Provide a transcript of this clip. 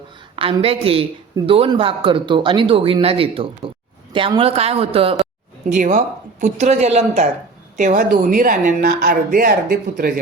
आंब्याचे दोन भाग करतो आणि दोघींना देतो. त्यामुळं काय होतं, जेव्हा पुत्र जन्मतात तेव्हा दोन्ही राण्यांना अर्धे अर्धे पुत्र.